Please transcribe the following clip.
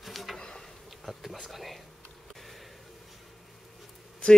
合ってますかね。つい。